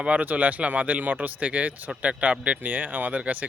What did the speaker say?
আবারও চলে আসলাম আদিল মোটরস থেকে ছোট্ট একটা আপডেট নিয়ে। আমাদের কাছে।